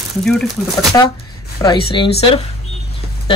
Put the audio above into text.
Beautiful dupatta, price range صرف۔